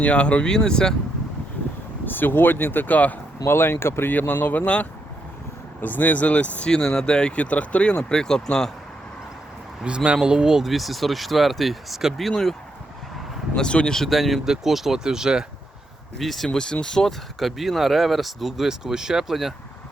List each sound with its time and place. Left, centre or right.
0.0 s speech: left
2.0 s speech: left
3.4 s speech: left
4.1 s speech: left
4.6 s speech: left
5.8 s speech: left
6.7 s speech: centre
9.8 s speech: right; by 12.3 s centre
12.3 s speech: centre
13.6 s speech: centre
13.9 s speech: centre
16.1 s speech: centre
16.5 s speech: centre